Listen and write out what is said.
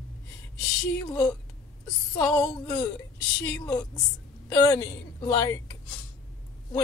She looked so good. She looks stunning. Like, when